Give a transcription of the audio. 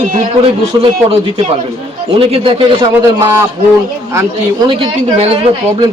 দুপুরে গোসলের পরেও দিতে পারবেন। অনেকে দেখা গেছে আমাদের মা বোন আন্টি অনেকের কিন্তু ম্যানেজমেন্ট প্রবলেম।